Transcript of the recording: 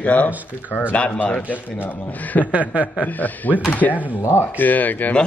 Go. Nice, good card. Not mine. Definitely not mine. With the Gavin Lux. Yeah, Gavin.